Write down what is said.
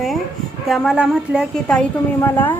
त्या मला म्हटल्या की ताई, तुम्ही मला.